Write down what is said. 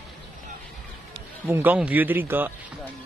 Bunggang view diri ga.